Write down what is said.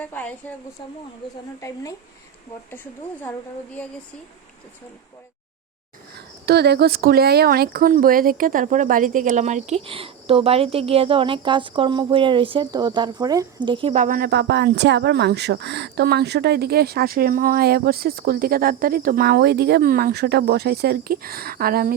এসে গুছামো, গুছানোর টাইম নেই, ঘরটা শুধু ঝাড়ু টাড়ু দিয়ে গেছি। তো চলো পরে। তো দেখো স্কুলে আইয়া অনেকক্ষণ বয়ে থেকে তারপরে বাড়িতে গেলাম আর কি। তো বাড়িতে গিয়ে তো অনেক কাজকর্ম পড়ে রয়েছে। তো তারপরে দেখি বাবানের পাপা আনছে আবার মাংস। তো মাংসটা এদিকে শাশুড়ি মাও আয়া পড়ছে স্কুল থেকে তাড়াতাড়ি। তো মা ওইদিকে মাংসটা বসাইছে আর কি। আর আমি।